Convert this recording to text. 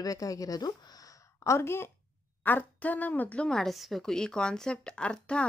ಬೇಕಾಗಿರೋದು ಅವ್ರಿಗೆ ಅರ್ಥನ ಮೊದಲು ಮಾಡಿಸ್ಬೇಕು. ಈ ಕಾನ್ಸೆಪ್ಟ್ ಅರ್ಥ.